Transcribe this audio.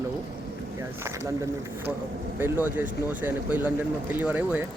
નવું કે આ લંડનનું પહેલો જે સ્નો છે અને કોઈ લંડનમાં પહેલી વાર આવ્યો છે.